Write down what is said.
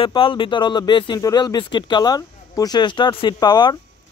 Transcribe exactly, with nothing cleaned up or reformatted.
পাল, ভিতর হলো beige interior, biscuit colour, push start, seat power.